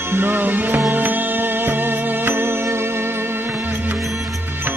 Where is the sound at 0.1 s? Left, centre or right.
Right.